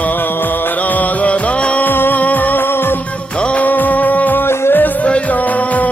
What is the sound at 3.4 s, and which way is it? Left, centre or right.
Music, left.